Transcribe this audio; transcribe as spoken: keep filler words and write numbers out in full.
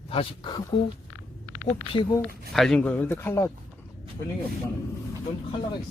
다시 크고 꽃 피고 달린 거예요. 근데 칼라 변형이 없잖아요. 이건 칼라가 있어요.